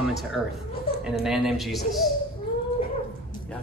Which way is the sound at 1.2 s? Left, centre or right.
Centre.